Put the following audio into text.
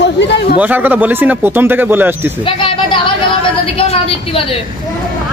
বসার কথা বলেছি না, প্রথম থেকে বলে আসতেছে। কাকা এবার আবার গেলাম, যদি কেউ না দেখতে পারে।